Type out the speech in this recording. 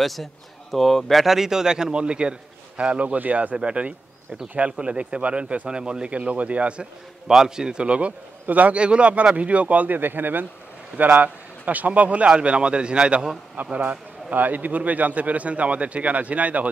রয়েছে। তো ব্যাটারিতেও দেখেন মল্লিকের লোগো দেওয়া আছে। ব্যাটারি একটু খেয়াল করলে দেখতে পারবেন পেছনে মল্লিকের লোগো দেওয়া আছে, বাল্ব চিহ্নিত লোগো। তো যাই হোক, এগুলো আপনারা ভিডিও কল দিয়ে দেখে নেবেন। যারা সম্ভব হলে আসবেন আমাদের ঝিনাইদহ। আপনারা ইতিপূর্বেই জানতে পেরেছেন যে আমাদের ঠিকানা ঝিনাইদহ।